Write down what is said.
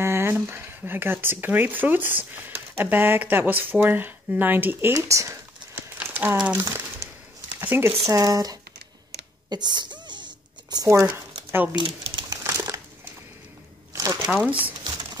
And I got grapefruits, a bag that was $4.98. I think it said it's 4 lb, 4 pounds.